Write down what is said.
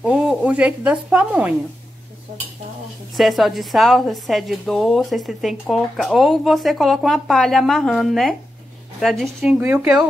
O jeito das pamonhas. Se é só de salsa, se é de doce, você tem que colocar. Ou você coloca uma palha amarrando, né? Pra distinguir o que eu.